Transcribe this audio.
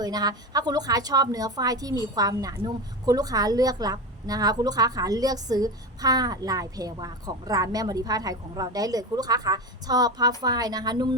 นะคะ ถ้าคุณลูกค้าชอบเนื้อฝ้ายที่มีความหนานุ่ม คุณลูกค้าเลือกรับนะคะ คุณลูกค้าขาเลือกซื้อผ้าลายแพรวาของร้านแม่มะลิผ้าไทยของเราได้เลย คุณลูกค้าขาชอบผ้าฝ้ายนะคะนุ่ม